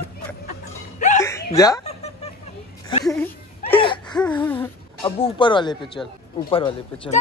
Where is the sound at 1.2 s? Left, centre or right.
Centre.